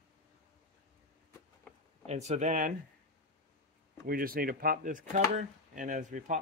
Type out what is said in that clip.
And so then we just need to pop this cover, and as we pop